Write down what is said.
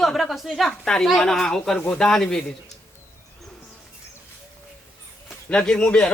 વાપરે કશું જા. તારી માના હા હું કર ગોધાની મેલી છું. લગીર હું બે.